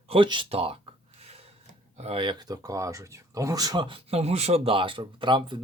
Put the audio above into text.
Хоч так, як то кажуть. Тому що да, щоб Трамп.